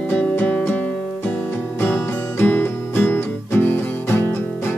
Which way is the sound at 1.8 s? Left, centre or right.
Left.